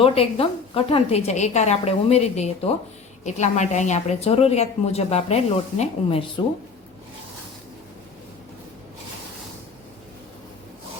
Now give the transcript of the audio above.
લોટ એકદમ કઠણ થઈ જાય એકારે આપણે ઉમેરી દઈએ તો, એટલા માટે અહીંયા આપણે જરૂરિયાત મુજબ આપણે લોટને ઉમેરશું.